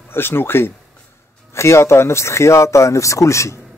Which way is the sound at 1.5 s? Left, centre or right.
Left.